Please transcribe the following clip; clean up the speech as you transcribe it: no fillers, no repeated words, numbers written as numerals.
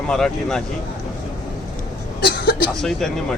मराठी नाही असंही त्यांनी म्हटलं.